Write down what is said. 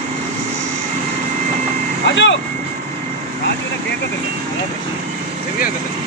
രാജു, രാജുവിനെ കേൾക്കത്തില്ല, അതാ പ്രശ്നം. ചെവി കേൾക്കത്തില്ല.